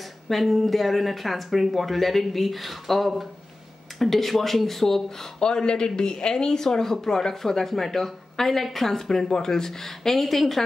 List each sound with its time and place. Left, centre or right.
0.0 s speech: centre
5.4 s speech: left; by 9.3 s centre
9.3 s speech: centre